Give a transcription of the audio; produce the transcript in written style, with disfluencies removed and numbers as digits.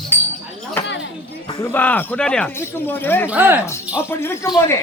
குருபா கொண்டாடியா. இருக்கும்போது அப்படி இருக்கும்போது.